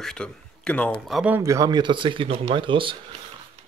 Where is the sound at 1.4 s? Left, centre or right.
Right.